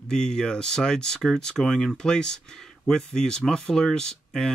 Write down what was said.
The side skirts going in place with these mufflers.